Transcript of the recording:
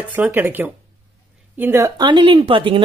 கிடைக்கும். இந்த அனிலின் பார்த்தீங்கன்னா